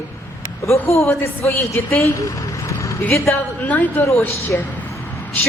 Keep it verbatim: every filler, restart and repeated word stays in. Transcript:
Виховувати своїх дітей, віддав найдорожче, що